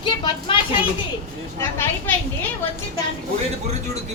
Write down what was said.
బద్మాష్ అయింది, దానికి అయిపోయింది వచ్చి దానికి. బుర్రి బుర్రి చూడు.